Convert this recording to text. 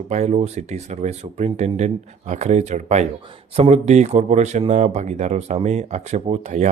છુપાયેલો city survey superintendent આખરે ઝડપાયો. સમૃદ્ધિ કોર્પોરેશનના ભાગીદારો સામે આક્ષેપો થયા.